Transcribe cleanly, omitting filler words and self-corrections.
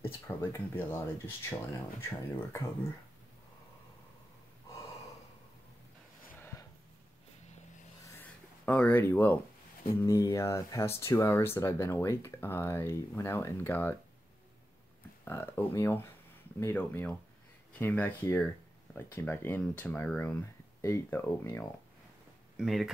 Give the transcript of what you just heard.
It's probably going to be a lot of just chilling out and trying to recover. Alrighty, well, in the past 2 hours that I've been awake, I went out and got oatmeal, made oatmeal, came back here, like came back into my room, ate the oatmeal, made a